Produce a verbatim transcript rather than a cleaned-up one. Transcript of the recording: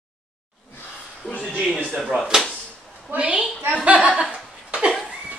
Who's the genius that brought this? Me?